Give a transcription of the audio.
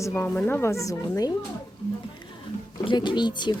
З вами на вазони для квітів.